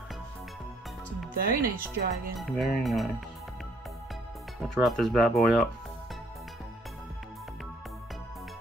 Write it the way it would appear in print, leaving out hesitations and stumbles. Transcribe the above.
It's a very nice dragon. Very nice. Let's wrap this bad boy up.